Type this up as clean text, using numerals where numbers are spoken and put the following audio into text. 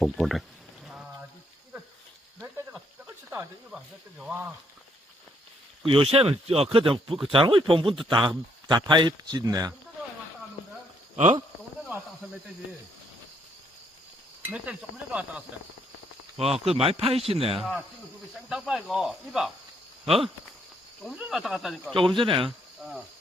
본분에. 야, 이거 멧돼지가 뼈를 치다. 이거 봐, 멧돼지. 와. 그 요새는, 그때, 그 자랑의 본분도 다 파헤치네. 조금 전에 왔다 갔는데? 어? 조금 전에 왔다 갔어, 멧돼지. 멧돼지 조금 전에 왔다 갔어요. 어, 그 많이 파헤치네. 아, 지금 그게 생닭 이거. 이봐. 어? 조금 전에 왔다 갔다니까. 조금 전에. 어.